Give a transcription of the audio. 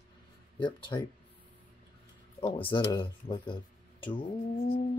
Yep, type. Oh, is that a, like a dual?